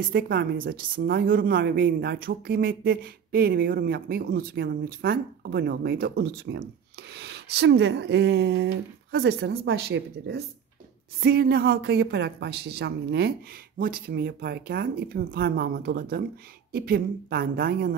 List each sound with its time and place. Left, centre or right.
0.0 s a woman's voice: right